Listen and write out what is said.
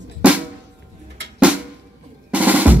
(no speech)